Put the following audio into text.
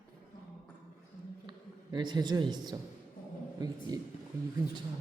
여기 제주에 있어. 여기 거기 근처.